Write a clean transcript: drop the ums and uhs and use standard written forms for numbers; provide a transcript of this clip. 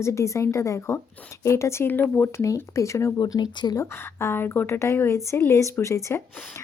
ডিজাইনটা দেখো, এটা ছিল বোট নেক, পেছনেও বোট নেক ছিল, আর গোটাটাই হয়েছে লেস বসেছে।